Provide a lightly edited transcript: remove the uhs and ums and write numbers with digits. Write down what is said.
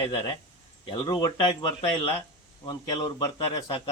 ಇದ್ದಾರೆ. ಎಲ್ಲರೂ ಒಟ್ಟಾಗಿ ಬರ್ತಾ ಇಲ್ಲ, ಒಂದು ಕೆಲವರು ಬರ್ತಾರೆ, ಸಹಕಾರ.